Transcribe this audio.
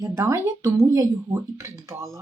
Виглядає, тому я його і придбала.